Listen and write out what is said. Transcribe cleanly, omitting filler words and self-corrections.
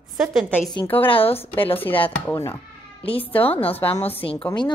75 grados, velocidad 1. Listo, nos vamos 5 minutos.